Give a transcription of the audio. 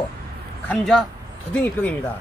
감자 더듬이병입니다.